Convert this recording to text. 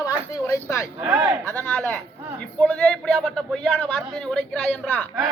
வார்த்தை உரைத்தாய். அதனால இப்பொழுதே இப்படியாப்பட்ட பொய்யான வார்த்தையை உரைக்கிறாய் என்றா.